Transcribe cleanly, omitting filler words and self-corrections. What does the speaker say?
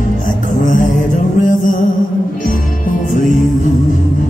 I cried a river over you.